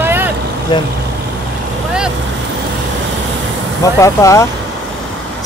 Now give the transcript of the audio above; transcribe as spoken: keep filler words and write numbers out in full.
Yan. Mapapa.